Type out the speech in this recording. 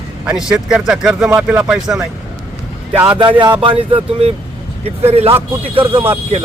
आणि शेतकऱ्याचा कर्जमाफीला पैसा नाही. त्या अदानी अंबानीचं तुम्ही कितीतरी लाख कोटी कर्ज माफ केलं.